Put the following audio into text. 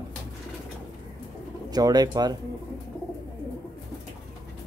चौड़े पर।